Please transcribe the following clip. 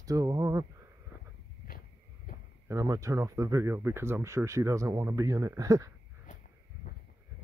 Still on. And I'm gonna turn off the video because I'm sure she doesn't want to be in it.